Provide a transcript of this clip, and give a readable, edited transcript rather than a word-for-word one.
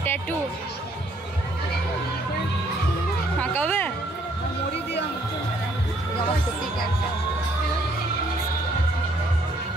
Tattoo আঁকাবে?